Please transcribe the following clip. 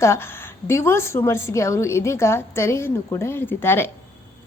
Divorce ರೂಮರ್ಸ್ಗೆ ಅವರು ಇದೀಗ ತೆರೆಯನ್ನು ಕೂಡ ಎಳೆದಿದ್ದಾರೆ.